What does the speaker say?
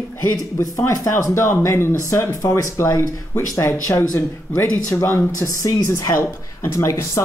Hid with 5,000 armed men in a certain forest glade which they had chosen, ready to run to Caesar's help and to make a